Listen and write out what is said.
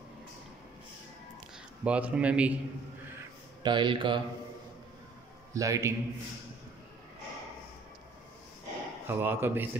Bathroom में भी tile का लाइटिंग, हवा का बेहतरीन।